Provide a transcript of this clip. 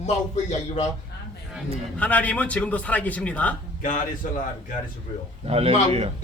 Mawu ƒe yayra. 하나님은 지금도 살아계십니다. God is alive. God is real. Mawu.